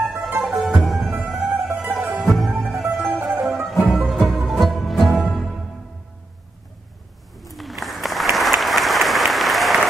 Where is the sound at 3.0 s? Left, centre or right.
Right.